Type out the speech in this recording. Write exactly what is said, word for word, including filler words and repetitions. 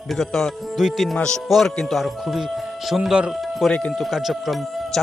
বিগত দুই তিন মাস পর কিন্তু আরো খুবই সুন্দর করে কিন্তু কার্যক্রম।